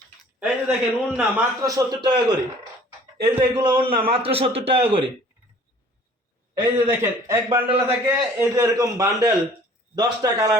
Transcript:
এই যে দেখেন ওড়না মাত্র 70 টাকা করে। এই যে এগুলো ওড়না মাত্র 70 টাকা করে। এই যে দেখেন এক বান্ডেলে থাকে, এই যে এরকম বান্ডেল 10টা কালার।